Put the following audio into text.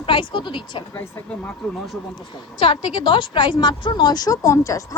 Price কত দিচ্ছেন? Price থাকবে মাত্র 950 টাকা। 4 থেকে 10, প্রাইস মাত্র 950।